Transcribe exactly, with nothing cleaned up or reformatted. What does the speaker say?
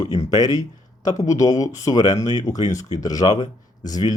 Імперій та побудову суверенної української держави, звільненої.